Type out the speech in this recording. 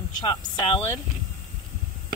Chopped salad.